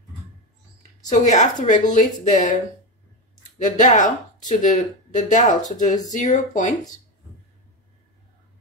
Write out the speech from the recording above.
So we have to regulate the dial to the 0 point.